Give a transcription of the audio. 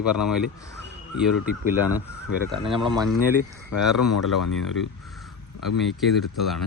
പറഞ്ഞ മാതിരി ഈ ഒരു ടിപ്പിലാണ് ഇവർ. കാരണം നമ്മളെ മഞ്ഞൽ വേറൊരു മോഡലാണ് വന്നിരുന്നത്, ഒരു അത് മേക്ക് ചെയ്തെടുത്തതാണ്.